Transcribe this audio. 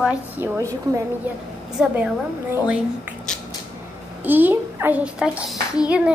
Aqui hoje com minha amiga Isabela, né? Oi. E a gente tá aqui, né?